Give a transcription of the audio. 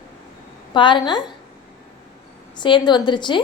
பாருங்கள், சேர்ந்து வந்துருச்சு.